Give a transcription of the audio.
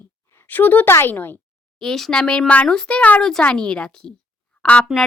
শুধু তাই নয়, এস নামের মানুষদের আরও জানিয়ে রাখি, আপনারা।